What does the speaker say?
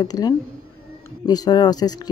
দিলেন। ঈশ্বরের অশেষ।